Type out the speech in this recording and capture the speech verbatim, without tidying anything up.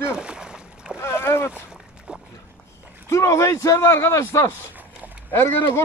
Evet. Trofe içeride arkadaşlar. Ergenekon.